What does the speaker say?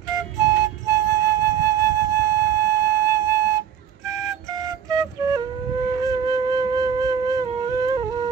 (no speech)